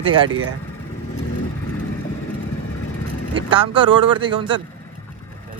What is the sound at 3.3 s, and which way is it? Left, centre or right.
Speech, centre.